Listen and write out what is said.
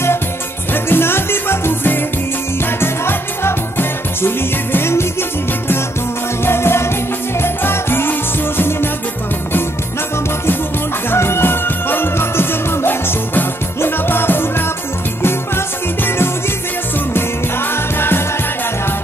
Fé grenad li pa pou fléri. Soulié vèrni ki ti mèt ladan. Ki so zéména de pa ou, na pa moin ki pou rann gamin. Pa ou pa to di amoin, moin sovaz. Mon na pa pou la pou kriyé, parske dolo i fé somèy.